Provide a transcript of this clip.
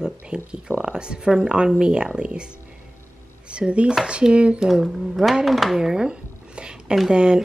A pinky gloss, on me at least. So these two go right in here. And then